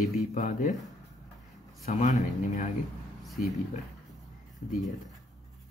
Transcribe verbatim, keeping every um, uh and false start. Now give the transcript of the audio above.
A B පාදය සමාන වෙන්නේ මෙයාගේ C B වලට දී ඇත.